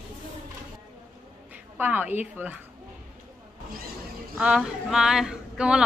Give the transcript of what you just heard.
换好衣服了。啊妈呀，跟我老。